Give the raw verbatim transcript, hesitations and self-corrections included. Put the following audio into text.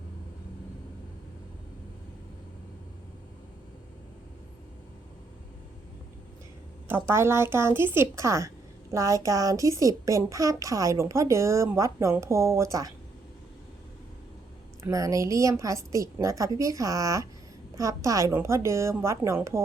ต่อไปรายการที่สิบค่ะ รายการที่สิบเป็นภาพถ่ายหลวงพ่อเดิมวัดหนองโพจ้ะ มาในเลี่ยมพลาสติกนะคะพี่ๆขา ภาพถ่ายหลวงพ่อเดิมวัดหนองโพ